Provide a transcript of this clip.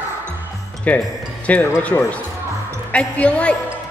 Okay, Taylor, what's yours? I feel like